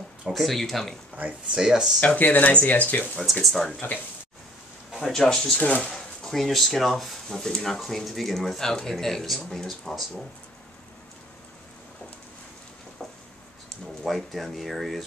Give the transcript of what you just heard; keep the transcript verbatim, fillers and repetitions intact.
Okay. So you tell me. I say yes. Okay, then I say yes too. Let's get started. Okay. All right, Josh, just gonna clean your skin off. Not that you're not clean to begin with. But we're gonna get Okay, thank you. it as clean as possible. Just gonna wipe down the areas.